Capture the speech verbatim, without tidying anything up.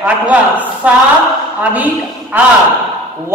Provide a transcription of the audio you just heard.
आठवा, सात अधिक आठ.